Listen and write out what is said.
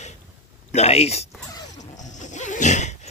Nice.